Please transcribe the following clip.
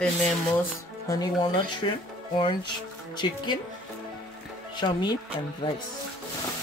Tenemos honey walnut shrimp, orange chicken, chow mein, and rice.